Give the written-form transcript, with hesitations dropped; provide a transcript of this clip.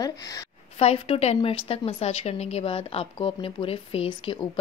5 to 10 minutes तक massage करने के बाद आपको अपने पूरे फेस के ऊपर।